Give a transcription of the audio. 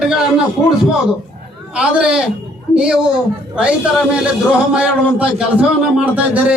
ಗಳನ್ನು ಕೂಡಿಸ್ಬೋದು, ಆದರೆ ನೀವು ರೈತರ ಮೇಲೆ ದ್ರೋಹ ಮಾಡುವಂಥ ಕೆಲಸವನ್ನು ಮಾಡ್ತಾ ಇದ್ದೀರಿ.